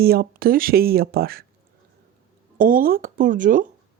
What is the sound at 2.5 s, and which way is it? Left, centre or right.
Speech, right.